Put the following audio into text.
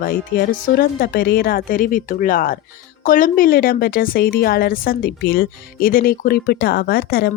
வைத்தியர் சுரந்த பெரேரா தெரிவித்துள்ளார். கொழும்பில் இடம்பெற்ற செய்தியாளர் சந்திப்பில் இதனை குறிப்பிட்ட அவர், தரம்